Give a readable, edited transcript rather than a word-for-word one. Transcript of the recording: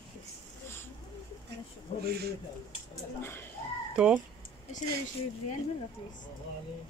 טוב. 20 ريال مرة كويس.